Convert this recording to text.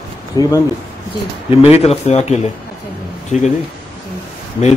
ठीक है बहन जी, ये मेरी तरफ से अकेले। अच्छा जी। ठीक है जी, मेरी।